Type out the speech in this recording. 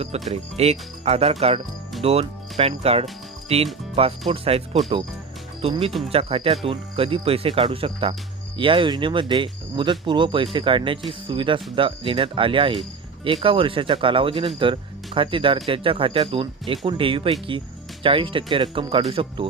कागदपत्रे: 1 आधार card, 2 pan card, 3 passport size photo. तुम्ही तुमच्या खात्यातून कधी पैसे काढू शकता? या योजनेमध्ये मुदतपूर्व पैसे काढण्याची सुविधासुद्धा देण्यात आली आहे. एका वर्षाच्या कालावधीनंतर खातेदार त्याच्या खात्यातून एकूण ठेवीपैकी 40% रक्कम काढू शकतो.